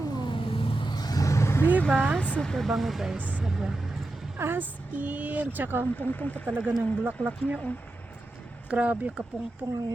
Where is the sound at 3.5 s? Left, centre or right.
Centre.